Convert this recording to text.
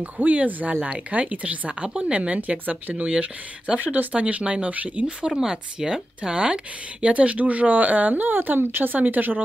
Dziękuję za lajka i też za abonement, jak zaplanujesz. Zawsze dostaniesz najnowsze informacje, tak? Ja też dużo, no tam czasami też